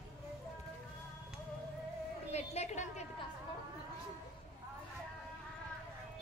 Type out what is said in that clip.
ఇప్పుడు మెట్లు ఎక్కడానికి అయితే కష్టపడుతున్నాను.